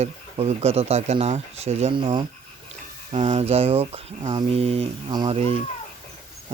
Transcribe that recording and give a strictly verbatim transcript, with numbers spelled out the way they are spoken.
অভিজ্ঞতা থাকে না, সেজন্য যাই হোক, আমি আমার এই।